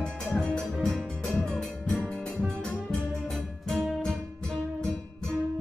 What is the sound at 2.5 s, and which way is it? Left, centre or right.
Music, centre.